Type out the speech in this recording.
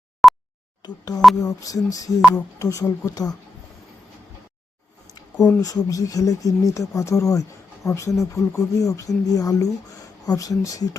উত্তরটা হবে option C, রক্ত স্বল্পতা। কোন সবজি খেলে কিডনিতে পাথর হয়? অপশন এ ফুলকপি, অপশন বি আলু, অপশন সি।